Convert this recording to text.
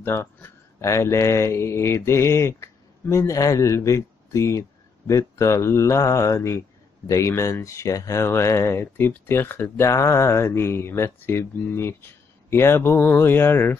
ألاقي إيديك من قلب الطين بتطلعني، دايما شهواتي بتخدعني، ما تسيبنيش يا أبويا.